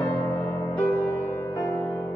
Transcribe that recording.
(no speech)